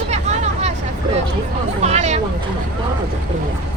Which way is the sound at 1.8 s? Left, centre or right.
Right.